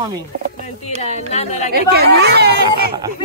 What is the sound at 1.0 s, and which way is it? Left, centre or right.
Speech, left.